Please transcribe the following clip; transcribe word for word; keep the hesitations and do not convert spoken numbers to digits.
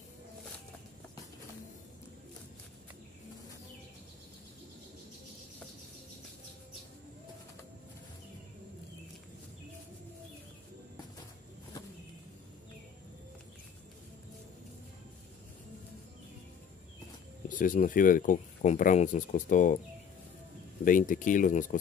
Esta es una fibra de coco que compramos, nos costó veinte kilos, nos costó.